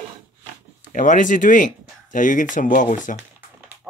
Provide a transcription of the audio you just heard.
Yeah, what is he doing? 자, 여기서 뭐 하고 있어?